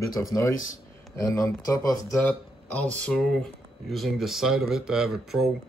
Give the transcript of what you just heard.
Bit of noise. And on top of that, also using the side of it, I have a Pro.